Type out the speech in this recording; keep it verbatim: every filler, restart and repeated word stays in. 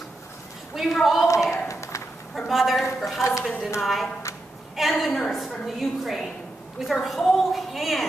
We were all there, her mother, her husband, and I, and the nurse from the Ukraine, with her whole hand.